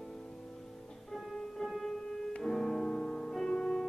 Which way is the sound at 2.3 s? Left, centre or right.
Centre.